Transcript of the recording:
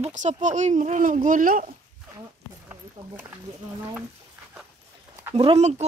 Buksa pa uy, mura na magwala. Mura mag.